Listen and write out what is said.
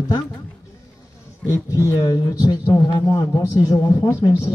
Et puis nous te souhaitons vraiment un bon séjour en France, même si